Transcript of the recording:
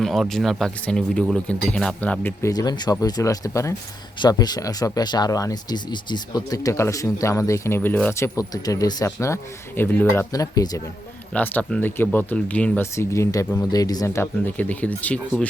Original Pakistani ভিডিওগুলো কিন্তু এখানে আপনারা আপডেট পেয়ে যাবেন। শপে চলে আসতে পারেন। শপে এসে আরও আনস্টিচ, স্টিচ প্রত্যেকটা কালেকশন কিন্তু আমাদের এখানে অ্যাভেলেবল আছে। প্রত্যেকটা ড্রেসে আপনারা অ্যাভেলেবেল আপনারা পেয়ে যাবেন। লাস্ট আপনাদেরকে বোতল গ্রিন বা সি গ্রিন টাইপের মধ্যে এই ডিজাইনটা আপনাদেরকে দেখিয়ে দিচ্ছি। খুবই।